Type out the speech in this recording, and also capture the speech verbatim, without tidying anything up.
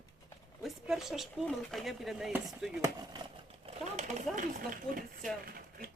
Ось перша ж помилка, я біля неї стою. Там позаду знаходиться.